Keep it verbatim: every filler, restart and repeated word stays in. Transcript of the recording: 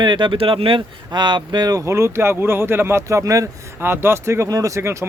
এটার ভিতরে আপনার আপনার হলুদ গুঁড়ো হতে মাত্র আপনার দশ থেকে পনেরো সেকেন্ড সময়।